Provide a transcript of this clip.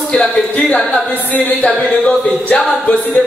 Mushkila ketir al ina bi sidu, ita bi ligo fi zaman basit de.